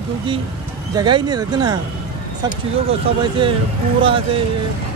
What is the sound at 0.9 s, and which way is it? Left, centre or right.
Speech, centre.